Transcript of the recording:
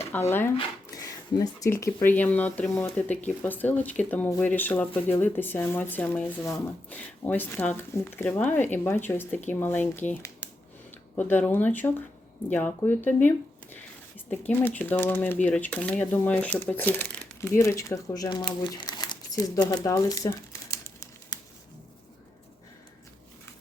Але настільки приємно отримувати такі посилочки, тому вирішила поділитися емоціями із вами. Ось так відкриваю і бачу ось такий маленький подаруночок. Дякую тобі. І з такими чудовими бірочками. Я думаю, що по цих бірочках вже, мабуть, всі здогадалися.